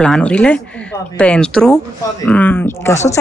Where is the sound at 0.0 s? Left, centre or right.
Centre.